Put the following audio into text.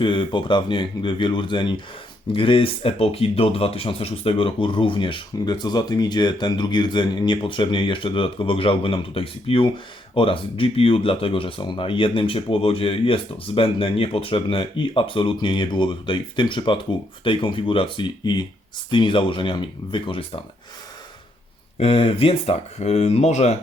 Poprawnie wielu rdzeni. Gry z epoki do 2006 roku również. Co za tym idzie, ten drugi rdzeń niepotrzebnie jeszcze dodatkowo grzałby nam tutaj CPU oraz GPU, dlatego że są na jednym ciepłowodzie. Jest to zbędne, niepotrzebne i absolutnie nie byłoby tutaj w tym przypadku, w tej konfiguracji i z tymi założeniami wykorzystane. Więc tak, może